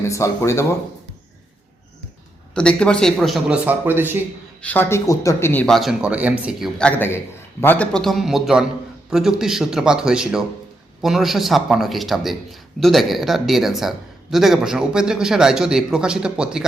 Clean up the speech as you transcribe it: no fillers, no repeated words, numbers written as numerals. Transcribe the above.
আমি সলভ করে দেবো। তো দেখতে পাচ্ছি এই প্রশ্নগুলো সলভ করে দিচ্ছি। সঠিক উত্তরটি নির্বাচন করো, এমসিকিউ। এক দাগে, ভারতের প্রথম মুদ্রণ প্রযুক্তির সূত্রপাত হয়েছিল 1556 খ্রিস্টাব্দে। দু দাগের, এটা ডি এর অ্যান্সার। দু দাগের প্রশ্ন, উপেন্দ্র কিশোর রায়চৌধুরী প্রকাশিত পত্রিকা।